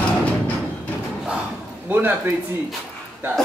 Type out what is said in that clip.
Bon appétit.